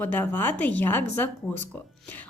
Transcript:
Подавати як закуску.